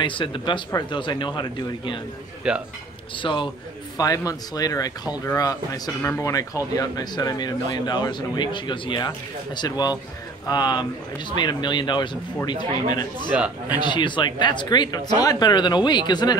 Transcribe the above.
I said, the best part though is I know how to do it again. Yeah. So 5 months later, I called her up and I said, remember when I called you up and I said I made $1 million in a week? She goes, yeah. I said, well, I just made $1 million in 43 minutes. Yeah. And she's like, that's great. It's a lot better than a week, isn't it?